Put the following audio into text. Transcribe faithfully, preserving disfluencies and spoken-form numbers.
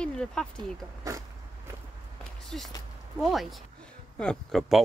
Cleaning up after you guys. It's just, why? Oh, got bottle.